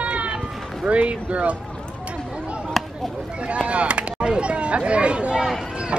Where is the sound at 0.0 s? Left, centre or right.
Right.